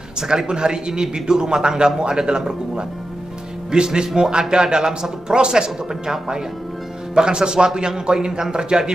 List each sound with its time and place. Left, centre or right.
0.3 s a man's voice: right